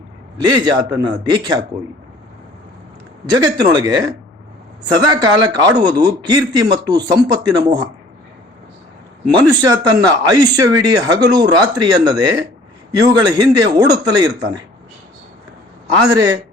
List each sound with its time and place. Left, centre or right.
0.3 s speech: centre
3.3 s speech: centre
5.1 s speech: centre
9.3 s speech: centre
16.0 s speech: centre